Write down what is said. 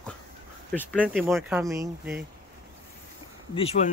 There's plenty more coming. This one.